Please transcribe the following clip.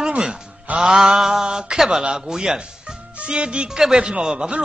လို့မရ။ ဟာခက်ပါလားကိုကြီးကလည်း CAT ကတ်ပဲဖြစ်မှာပါ။ဘာဖြစ်လို့။